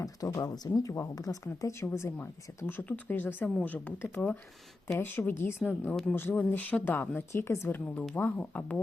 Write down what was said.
Хто обрав, зверніть увагу, будь ласка, на те, чим ви займаєтеся. Тому що тут, скоріш за все, може бути про те, що ви дійсно, от, можливо, нещодавно тільки звернули увагу або.